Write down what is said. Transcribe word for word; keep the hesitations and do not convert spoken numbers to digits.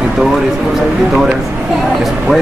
Escritores, sus escritoras, de sus poetas.